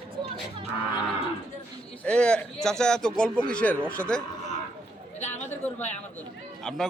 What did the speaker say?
এ চাচা, এত গল্প কিসের ওর সাথে? এটা আমাদের গরু ভাই, আমার গরু। আপনার।